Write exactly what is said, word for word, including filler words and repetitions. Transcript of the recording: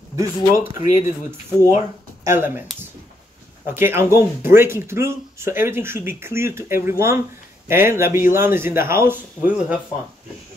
This world created with four elements. Okay, I'm going breaking through, so everything should be clear to everyone. And Rabbi Ilan is in the house. We will have fun.